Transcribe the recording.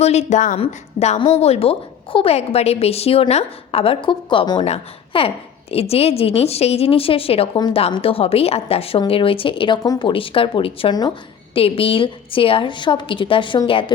বলি দামও বলবো খুব একবারে বেশিও না, আবার খুব কমও না। হ্যাঁ, যে জিনিস সেই জিনিসের সেরকম দাম তো হবেই। আর তার সঙ্গে রয়েছে এরকম পরিষ্কার পরিচ্ছন্ন টেবিল, চেয়ার সব কিছু, তার সঙ্গে এত।